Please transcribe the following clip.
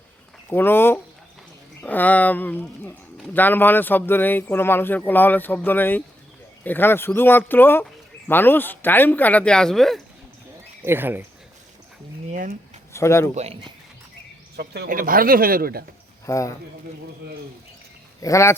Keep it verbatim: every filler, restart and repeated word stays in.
কোনো আম, যানবাহনের শব্দ নেই, কোনো মানুষের কোলাহলের শব্দ নেই। এখানে শুধুমাত্র মানুষ টাইম কাটাতে আসবে এখানে। ইন্ডিয়ান সজারু। এটা ভারতীয় সজারু এটা। হ্যাঁ, এখানে।